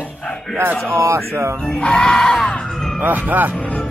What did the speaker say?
That's awesome.